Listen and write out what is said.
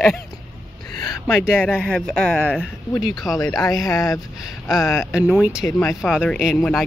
My dad, I have, what do you call it? I have anointed my father, and when I